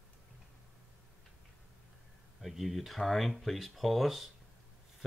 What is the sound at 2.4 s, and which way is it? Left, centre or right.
Speech, centre.